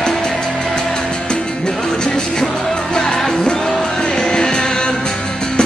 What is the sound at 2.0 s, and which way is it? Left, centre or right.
Music, left.